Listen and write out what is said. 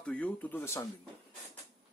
To you to do the sanding.